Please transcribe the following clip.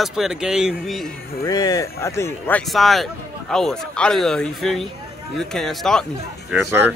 Last play of the game, we ran, I think, right side. I was out of there, you feel me? You can't stop me. Yes, sir.